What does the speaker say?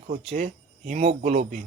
হচ্ছে হিমোগ্লোবিন।